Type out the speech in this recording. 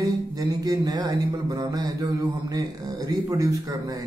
यानी कि नया एनिमल बनाना है, जो हमने रिप्रोड्यूस करना है।